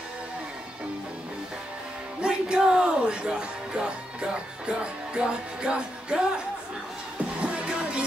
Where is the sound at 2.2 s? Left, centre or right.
Centre.